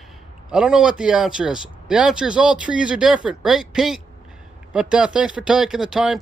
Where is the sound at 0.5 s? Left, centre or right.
Centre.